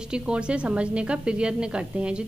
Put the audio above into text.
दृष्टिकोण से समझने का प्रयत्न करते हैं।